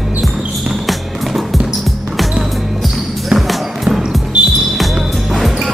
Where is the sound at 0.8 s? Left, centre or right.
Centre.